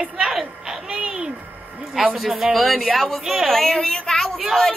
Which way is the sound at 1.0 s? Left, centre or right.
Right.